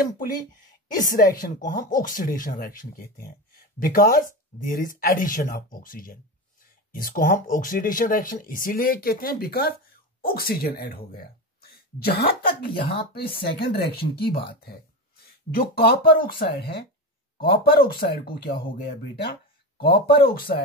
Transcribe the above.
Simply इस reaction को हम ऑक्सीडेशन रिएक्शन कहते हैं, because there is addition of oxygen. इसको हम ऑक्सीडेशन रिएक्शन इसीलिए कहते हैं because oxygen add हो गया। जहां तक यहां पे सेकंड रिएक्शन की बात है, जो कॉपर ऑक्साइड है, कॉपर ऑक्साइड को क्या हो गया बेटा, कॉपर ऑक्साइड।